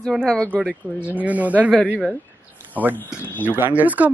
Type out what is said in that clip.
Don't have a good equation. You know that very well. But you can't get.